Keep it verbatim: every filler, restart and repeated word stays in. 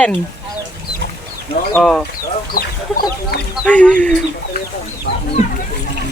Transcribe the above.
Oh.